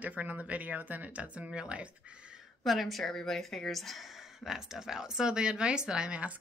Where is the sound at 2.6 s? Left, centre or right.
Centre.